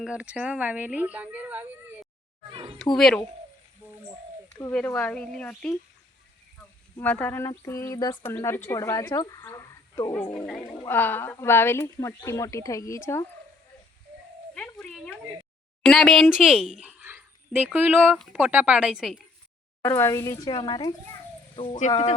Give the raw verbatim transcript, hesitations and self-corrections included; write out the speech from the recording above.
ડાંગર છે વાવેલી, થુવેરો થુવેરો વાવેલી હતી. વધારે નથી, દસ પંદર છોડવા છે. તો આ વાવેલી મોટી મોટી થઈ ગઈ છે. એના બેન છે, દેખી લો, ફોટા પાડે છે. વાવેલી છે અમારે તો.